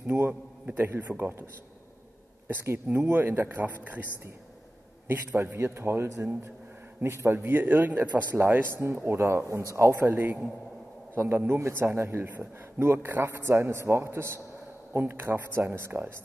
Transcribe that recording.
Nur mit der Hilfe Gottes. Es geht nur in der Kraft Christi. Nicht, weil wir toll sind, nicht, weil wir irgendetwas leisten oder uns auferlegen, sondern nur mit seiner Hilfe. Nur Kraft seines Wortes und Kraft seines Geistes.